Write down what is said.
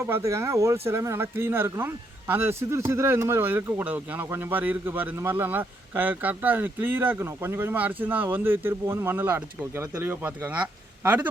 பார்த்துக்காங்க, holes எல்லாமே நல்லா க்ளீனாக இருக்கணும். அந்த சிதிர் சிதிராக இந்த மாதிரி இருக்கக்கூடாது, ஓகேங்களா? கொஞ்சம் பாரு இருக்குது பாரு, இந்த மாதிரிலாம் நல்லா கரெக்டாக க்ளியராக இருக்கணும். கொஞ்சம் கொஞ்சமாக அடிச்சுன்னா வந்து திரும்ப வந்து மண்ணில் அடிச்சுக்கோ, ஓகேங்களா? தெளிவாக பார்த்துக்கோங்க. அடுத்து.